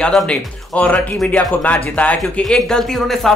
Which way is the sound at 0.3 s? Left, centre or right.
Left.